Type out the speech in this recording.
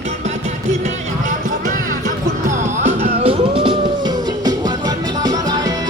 ที่หน้าอย่างแรงเขามาครับคุณหมอ วันวันๆไม่ทำอะไร